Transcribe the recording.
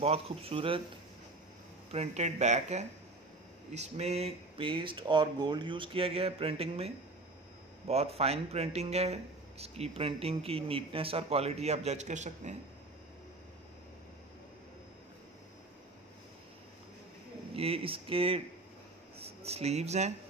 बहुत खूबसूरत printed back है। इसमें पेस्ट और गोल्ड यूज़ किया गया है प्रिंटिंग में। बहुत फाइन प्रिंटिंग है। इसकी प्रिंटिंग की नीटनेस और क्वालिटी आप जज कर सकते हैं। ये इसके स्लीव्स हैं।